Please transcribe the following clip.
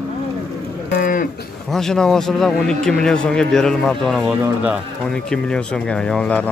Mana shu navosimizdan 12 million so'mga berilmabdi mana bozorda. 12 million so'mga yonlarini.